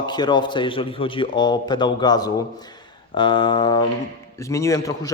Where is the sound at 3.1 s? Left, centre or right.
Centre.